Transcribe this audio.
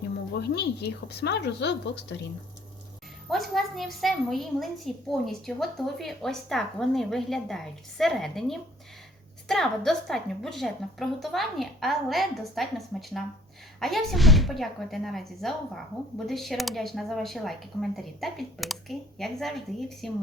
Вогні їх обсмажу з обох сторін. Ось, власне, і все. Мої млинці повністю готові. Ось так вони виглядають всередині. Страва достатньо бюджетна в приготуванні, але достатньо смачна. А я всім хочу подякувати наразі за увагу. Буду щиро вдячна за ваші лайки, коментарі та підписки. Як завжди, всім.